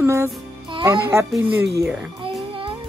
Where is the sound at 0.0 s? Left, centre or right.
Centre.